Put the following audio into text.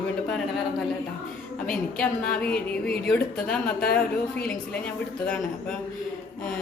വീണ്ടും പറയണ വേറെ ഒന്നുമല്ല കേട്ടോ. അപ്പോൾ എനിക്ക് അന്ന് ആ വീഡിയോ എടുത്തത് അന്നത്തെ ഒരു ഫീലിങ്സിൽ ഞാൻ എടുത്തതാണ്. അപ്പോൾ.